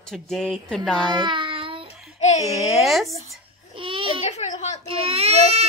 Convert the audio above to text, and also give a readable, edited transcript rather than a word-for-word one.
Today, tonight is a different hot dog.